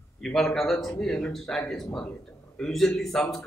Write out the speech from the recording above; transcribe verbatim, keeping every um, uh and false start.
ఇవాళ కథ వచ్చింది, ఎల్లుండి స్టార్ట్ చేసి మొదలెట్టాం. యూజువల్లీ సంస్కృత.